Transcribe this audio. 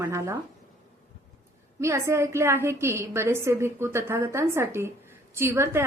म्हणाला, मी असे ऐकले आहे की बरेचसे भिक्खू तथागतांसाठी चीवर तयार.